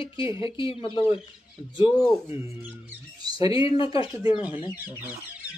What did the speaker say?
के है कि मतलब जो शरीर ने कष्ट देना है ना।